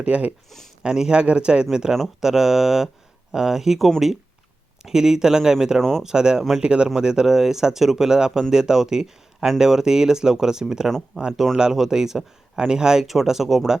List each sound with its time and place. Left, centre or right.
0.0 s speech: right
0.8 s a man's voice: centre
13.1 s speech: centre